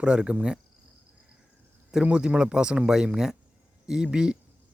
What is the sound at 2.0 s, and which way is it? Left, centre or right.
A man's voice, right.